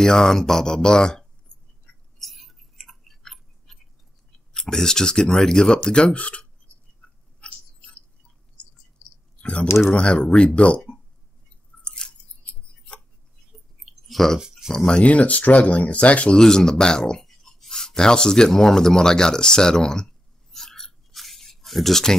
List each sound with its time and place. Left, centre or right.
0.0 s speech: centre
2.1 s tick-tock: centre
4.6 s speech: centre
7.0 s a sound: centre
9.4 s speech: centre
11.8 s scissors: centre
13.5 s a sound: centre
14.0 s speech: centre
15.0 s speech: left
16.3 s speech: centre
20.5 s a sound: centre